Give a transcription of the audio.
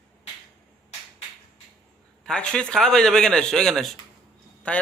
থাক, সুইচ খারাপ হয়ে যাবে, এখানে এসো, এখানে এসো। তাই।